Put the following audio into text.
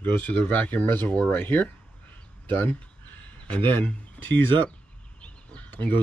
Goes to the vacuum reservoir right here. Done. And then tees up and goes.